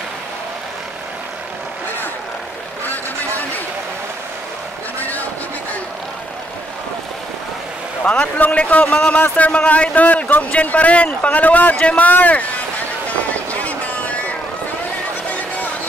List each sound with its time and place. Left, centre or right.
2.9 s vehicle: left
8.0 s a man's voice: centre
13.3 s vehicle: left